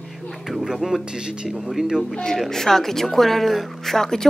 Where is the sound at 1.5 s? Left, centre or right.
Centre.